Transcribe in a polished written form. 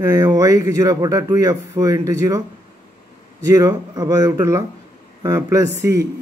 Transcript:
ஒய்க்கு ஜீரோ போட்டால் 2f into 0 0, அப்போ அதை விட்டுடலாம். Plus C.